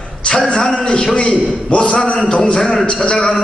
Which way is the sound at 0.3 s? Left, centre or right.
Left.